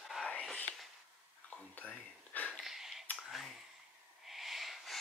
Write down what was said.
Hæ. Góðan daginn. Hæ.